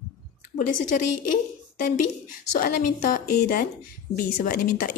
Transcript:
Boleh saya cari A dan B? Soalan minta A dan B sebab dia minta.